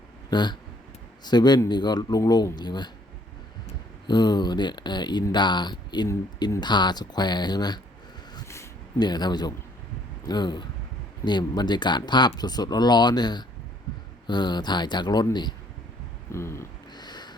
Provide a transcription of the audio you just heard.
นะ เซเว่นนี่ก็โล่งๆใช่ไหม เออเนี่ยอินทาสแควร์ใช่ไหม เนี่ยท่านผู้ชม เออ นี่บรรยากาศภาพสดๆร้อนๆเนี่ย เออถ่ายจากรถนี่